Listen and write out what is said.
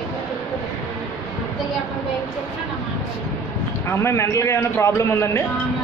ఆ అమ్మాయి మెంటల్గా ఏమైనా ప్రాబ్లం ఉందండి?